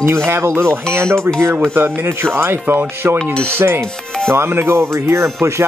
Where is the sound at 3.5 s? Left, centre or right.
Right.